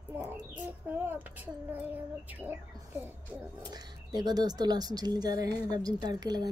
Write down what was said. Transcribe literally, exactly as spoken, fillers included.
देखो दोस्तों, लहसुन छिलने जा रहे हैं, सब्जी में तड़के लगाने।